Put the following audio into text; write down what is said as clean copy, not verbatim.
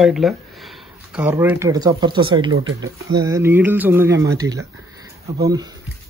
സൈഡിൽ കാർബറേറ്റർ എടുത്ത് അപ്പുറത്തെ സൈഡിലോട്ടുണ്ട്. അതായത് നീഡിൽസ് ഒന്നും ഞാൻ മാറ്റിയില്ല. അപ്പം